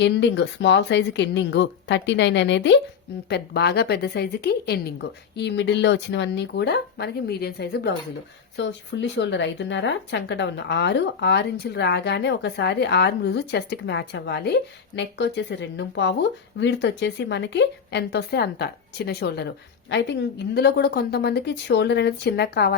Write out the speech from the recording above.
Ending small సైజుకి ending, 39 అనేది బాగా పెద్ద సైజుకి ఎండింగ్. ఈ మిడిల్లో వచ్చినవన్నీ కూడా మనకి మీడియం సైజు బ్లౌజులు. So full shoulder 5.5, చంక డౌన్ 6, 6 ఇంచులు రాగానే ఒకసారి ఆర్మ్ లూజు చెస్ట్కి మ్యాచ్ అవ్వాలి. నెక్ వచ్చేసి 2.25, విడ్త్ వచ్చేసి మనకి ఎంత వస్తే అంత చిన్న షోల్డర్. అయితే ఇందులో కూడా కొంతమందికి షోల్డర్ అనేది చిన్నగా కావాలి.